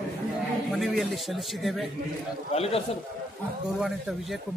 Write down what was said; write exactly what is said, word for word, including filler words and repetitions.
ಮನವಿಯಲ್ಲಿ ಸಲ್ಲಿಸಿದ್ದೇವೆ. ಗೌರವಾನ್ವಿತ ವಿಜಯಕುಮಾರ್.